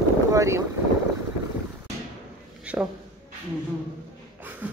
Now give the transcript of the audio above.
Говорим. Что?